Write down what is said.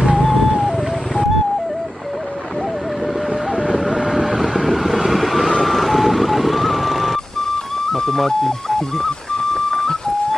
Mati-mati.